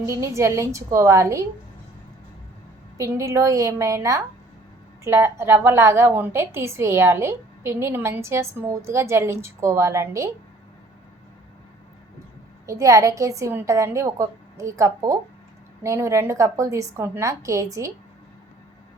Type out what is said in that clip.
పిండిని జల్లించుకోవాలి. పిండిలో ఏమైనా ఇట్లా రవ్వలాగా ఉంటే తీసివేయాలి. పిండిని మంచిగా స్మూత్గా జల్లించుకోవాలండి. ఇది అర కేజీ ఉంటుందండి ఈ కప్పు. నేను 2 కప్పులు తీసుకుంటున్నా కేజీ.